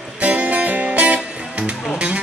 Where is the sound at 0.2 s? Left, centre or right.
Right.